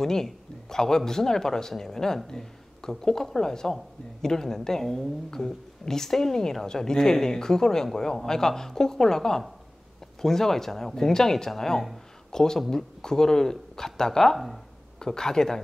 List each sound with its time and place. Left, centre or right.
0.0 s a woman's voice: centre
14.3 s speech: centre
15.0 s a woman's voice: centre